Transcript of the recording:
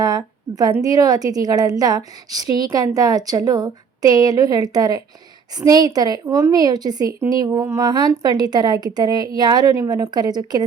ಬಂದಿರೋ ಅತಿಥಿಗಳೆಲ್ಲ ಶ್ರೀಗಂಧ ಹಚ್ಚಲು ತೇಯಲು ಹೇಳ್ತಾರೆ. ಸ್ನೇಹಿತರೆ, ಒಮ್ಮೆ ಯೋಚಿಸಿ, ನೀವು ಮಹಾನ್ ಪಂಡಿತರಾಗಿದ್ದರೆ ಯಾರು ನಿಮ್ಮನ್ನು ಕರೆದು ಕೆಲಸ.